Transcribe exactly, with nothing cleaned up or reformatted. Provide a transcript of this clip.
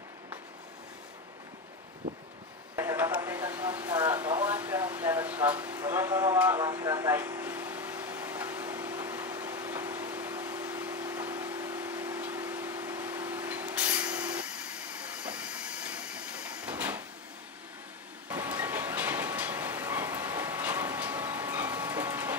お待たせいたしました。まもなく発車いたします。ご乗車のままお待ちください。